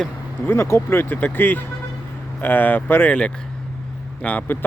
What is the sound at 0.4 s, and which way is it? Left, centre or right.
Speech, left.